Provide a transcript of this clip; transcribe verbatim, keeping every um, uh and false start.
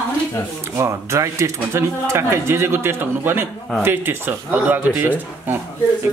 अँ dry test भन्छ नि, ठ्याक्कै जे जेको टेस्ट हुनुपर्ने त्यही टेस्ट छ, अदुवाको टेस्ट। अँ।